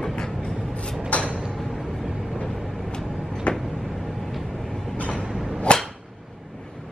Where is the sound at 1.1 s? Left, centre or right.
Left.